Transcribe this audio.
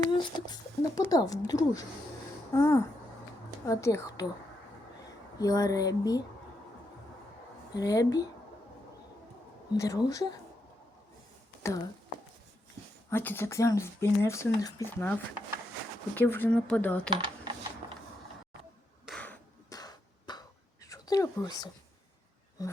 На нас так нападав, друже? А ти хто? Я Ребі. Ребі? Друже? Так. А ти так сам змінився, не впізнав. Хотів вже нападати. Що трапилося?